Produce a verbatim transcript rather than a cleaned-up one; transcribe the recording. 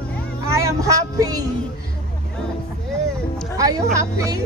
I am happy. Are you happy?